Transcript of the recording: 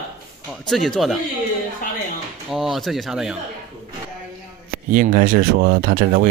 哦，自己做的。自己杀的羊。哦，自己杀的羊。应该是说它这个味。